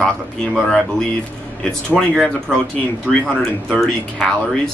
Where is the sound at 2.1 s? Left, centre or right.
Centre.